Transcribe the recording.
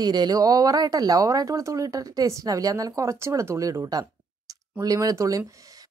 ചീരയിൽ ഓവറായിട്ടല്ല, ഓവറായിട്ട് വെളുത്തുള്ളി ഇട്ട ടേസ്റ്റ് ഉണ്ടാവില്ല, എന്നാലും കുറച്ച് വെളുത്തുള്ളി ഇടും കേട്ടോ. ഉള്ളിയും വെളുത്തുള്ളിയും.